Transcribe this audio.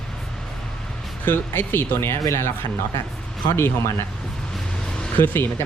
คือไอ้สีตัวเนี้ยเวลาเราขันน็อตอะข้อดีของมันอะ คือสีมันจะ